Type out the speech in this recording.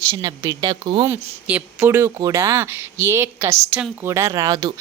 బిడ్డకు ఎప్పుడూ కూడా ఏ కష్టం కూడా రాదు.